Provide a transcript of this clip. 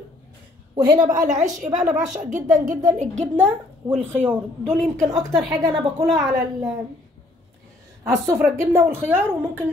وهنا بقى العشق بقى، أنا بعشق جدا جدا الجبنة والخيار، دول يمكن أكتر حاجة أنا باكلها على السفرة، الجبنة والخيار. وممكن.